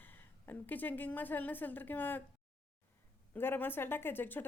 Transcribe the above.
आणि kitchen king मसाला नसेल तर किंवा गरम मसाला टाकायचा एक छोटा.